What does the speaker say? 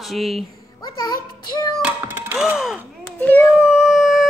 G. What the heck? Two. Two.